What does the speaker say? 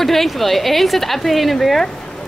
Drinken wil je? De hele tijd appen heen en weer.